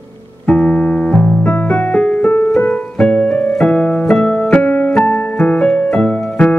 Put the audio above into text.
(no speech)